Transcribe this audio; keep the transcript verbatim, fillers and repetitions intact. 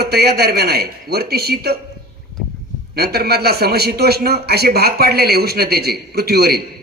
या दरम्यान आहे. वरती शीत, नंतर मधला समशीतोष्ण, असे भाग पाडलेले उष्णतेचे पृथ्वीवरील.